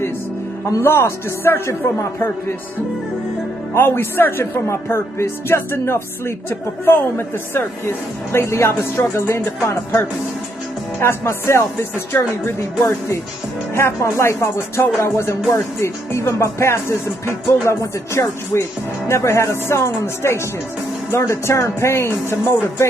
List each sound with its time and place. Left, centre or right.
0.7 s a man's voice: left
3.7 s speech: left
13.7 s speech: left